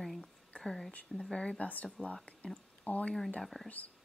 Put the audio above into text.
Strength, courage, and the very best of luck in all your endeavors.